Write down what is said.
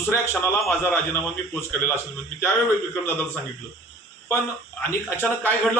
दुसऱ्या क्षणाला माझा राजीनामा मी पोस्ट केलेला असेल, म्हणजे मी त्यावेळी विक्रमदादाला सांगितलं. पण आणि अचानक काय घडलं?